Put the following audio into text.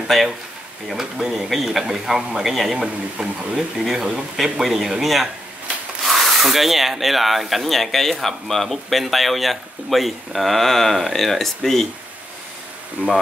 Pentel. Bây giờ bút bi này có gì đặc biệt không mà cả nhà với mình cùng thử review thử cái bút bi này thử nha. Ok nha, đây là cảnh nhà cái hộp bút Pentel nha, bút bi đó, đây là SP.